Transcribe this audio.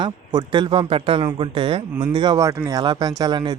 పొట్టేలు ఫామ్ పెట్టాలనుకుంటే ముందుగా వాటిని ఎలా పెంచాలనేది.